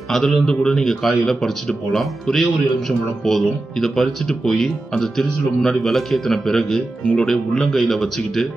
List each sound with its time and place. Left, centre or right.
0.1 s speech: centre